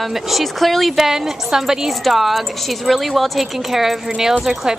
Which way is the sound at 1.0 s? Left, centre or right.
Centre.